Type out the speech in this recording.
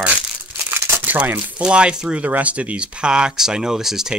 Try and fly through the rest of these packs. I know this is taking